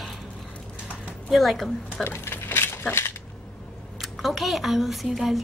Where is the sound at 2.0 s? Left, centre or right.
Left.